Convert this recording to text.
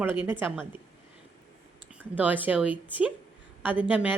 മുളകിന്റെ ചമ്മന്തി. ദോശ ഒഴിച്ച് അതിന്റെ മേലെ.